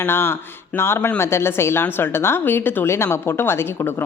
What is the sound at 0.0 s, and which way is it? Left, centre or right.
A woman's voice, left.